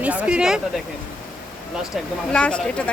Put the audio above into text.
স্ক্রিনে দেখেন লাস্ট একদম। লাস্ট এটা।